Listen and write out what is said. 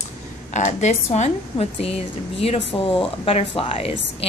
This one with these beautiful butterflies.